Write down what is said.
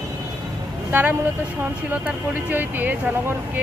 তারা মূলত সহনশীলতার পরিচয় দিয়ে জনগণকে।